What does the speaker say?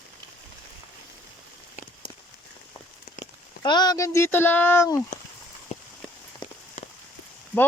Ah, hanggang dito lang.